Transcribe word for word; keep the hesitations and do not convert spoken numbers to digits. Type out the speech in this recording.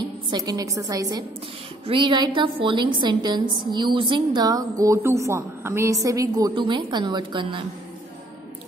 Second exercise है, Rewrite the following sentence using the go to form. हमें इसे भी गो टू में कन्वर्ट करना है।